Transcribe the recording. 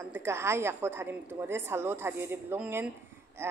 Dikaha iako tarimitingode salo tariode bilongen.